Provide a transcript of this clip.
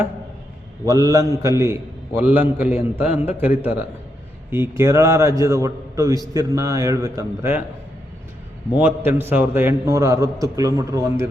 ವಲ್ಲಂಕಲಿ ಅಂತ ಕರೀತಾರೆ. ಈ ಕೇರಳ ರಾಜ್ಯದ ಒಟ್ಟು ವಿಸ್ತೀರ್ಣ ಹೇಳ್ಬೇಕಂದ್ರೆ 38,860 ಕಿಲೋಮೀಟ್ರ್.